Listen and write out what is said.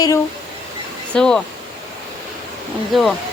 કર્યું. જુઓ જુઓ.